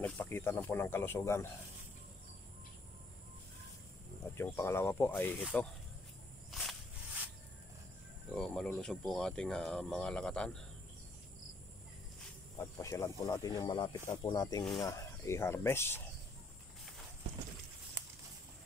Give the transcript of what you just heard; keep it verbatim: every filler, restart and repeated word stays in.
Nagpakita na po ng kalusugan. At yung pangalawa po ay ito. So malulusog po ang ating uh, mga lakatan. At pasyalan po natin yung malapit na po nating uh, i-harvest.